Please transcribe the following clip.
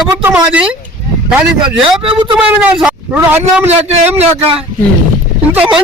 ప్రభుత్వం అది. కానీ ఏ ప్రభుత్వమైనా కానీ సార్, ఇప్పుడు అన్నం లేక ఏం లేక ఇంత.